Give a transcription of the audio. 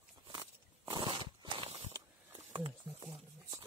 There's no water.